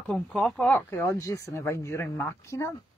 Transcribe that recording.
Con Coco che oggi se ne va in giro in macchina.